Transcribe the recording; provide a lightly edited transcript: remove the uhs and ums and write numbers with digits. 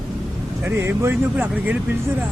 సరే, ఏం పోయింది ఇప్పుడు? అక్కడికి వెళ్ళి పిలుచురా.